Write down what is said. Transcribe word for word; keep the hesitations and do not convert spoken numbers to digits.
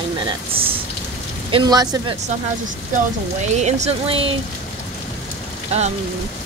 Minutes. Unless if it somehow just goes away instantly. Um...